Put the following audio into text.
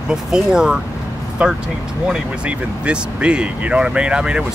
Before 1320 was even this big, you know what I mean? I mean, it was